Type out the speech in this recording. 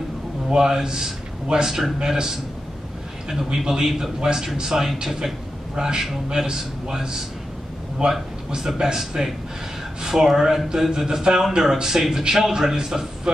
Was Western medicine, and that we believed that Western scientific rational medicine was what was the best thing. For the founder of Save the Children is the